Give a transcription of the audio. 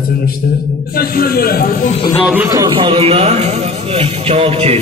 Gətirmişdi. Qubadlı torpağında kabab keyfi.